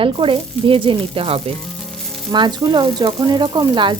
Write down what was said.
করে ভেজে নিতে হবে। মাছগুলো যখন এরকম লাল।